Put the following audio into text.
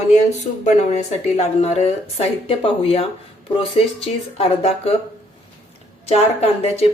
Onion soup बनवण्यासाठी लागणारं साहित्य पाहूया. प्रोसेस चीज अर्धा कप, 4 कांद्याचे.